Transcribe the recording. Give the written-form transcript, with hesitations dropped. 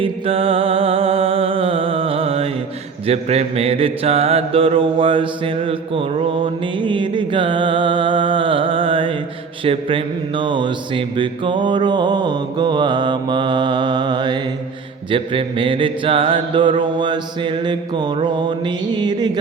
তাই, যে প্রেমের চাদর ওয়াসিল করণীর গায়, সে প্রেম নসিব করো গো আমায়। যে প্রেমের চাদর ওয়াসিল করণীর।